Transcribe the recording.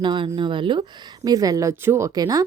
అన్న వాళ్ళు మీరు వెళ్ళొచ్చు. ఓకేనా?